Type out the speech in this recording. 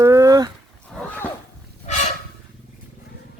อ